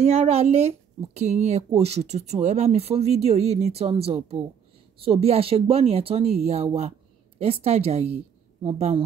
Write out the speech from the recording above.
Ẹ̀yin aráalé, mo kí yín, ẹ kú oṣù tuntun. Ẹ bá mi fún fídíò yìí ní thumbs up o. So bí a ṣe gbọ́ nìyẹn tán ní ìyá wa Esther Ajayi, wọ́n bá wọn.